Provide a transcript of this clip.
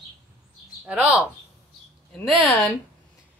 at all. And then